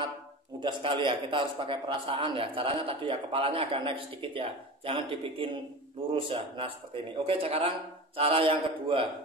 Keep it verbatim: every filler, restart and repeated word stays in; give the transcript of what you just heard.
Mudah sekali ya, kita harus pakai perasaan ya. Caranya tadi ya, kepalanya agak naik sedikit ya, jangan dibikin lurus ya. Nah, seperti ini. Oke, sekarang cara yang kedua.